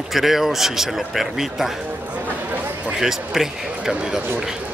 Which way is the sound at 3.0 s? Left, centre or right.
Centre.